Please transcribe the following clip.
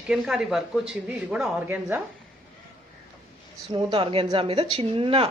Chicken Carey work వచ్చింది. ఇది కూడా organza, smooth organza మీద చిన్న